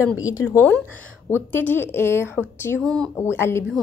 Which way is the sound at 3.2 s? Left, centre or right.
Left.